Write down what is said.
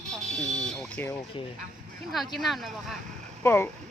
อืมโอเคโอเค กินข้าวกินน้ำเลยบ่ค่ะ ก็